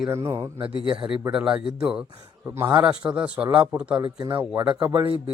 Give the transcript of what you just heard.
ನೀರನ್ನು ನದಿಗೆ ಹರಿಬಿಡಲಾಗಿದ್ದು, ಮಹಾರಾಷ್ಟ್ರದ ಸೊಲ್ಲಾಪುರ ತಾಲೂಕಿನ ವಡಕಬಳಿ.